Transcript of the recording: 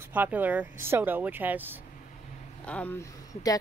Popular soda, which has